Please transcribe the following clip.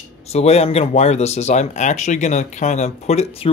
So the way I'm going to wire this is I'm actually going to kind of put it through